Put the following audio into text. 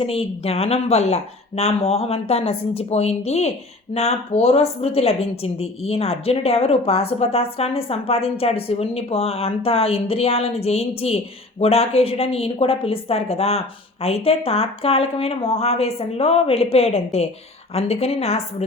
ఈ జ్ఞానం వల్ల నా మోహమంతా నశించిపోయింది, నా పూర్వస్మృతి లభించింది. ఈయన అర్జునుడు ఎవరు? పాశుపతాస్త్రాన్ని సంపాదించాడు, శివుణ్ణి అంత ఇంద్రియాలను జయించి గుడాకేశుడని ఈయన కూడా పిలుస్తారు కదా. అయితే తాత్కాలికమైన మోహావేశంలో వెళ్ళిపోయాడంతే. అందుకని నా స్మృతి.